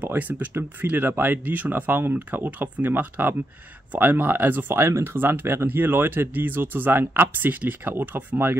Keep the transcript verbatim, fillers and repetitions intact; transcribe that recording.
Bei euch sind bestimmt viele dabei, die schon Erfahrungen mit K O-Tropfen gemacht haben. Vor allem, also vor allem interessant wären hier Leute, die sozusagen absichtlich K O-Tropfen mal